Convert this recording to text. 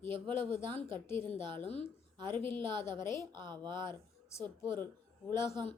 எவ்வளவுதான் கற்றிருந்தாலும் அறிவில்லாதவரே ஆவார். சொற்பொருள்: உலகம்.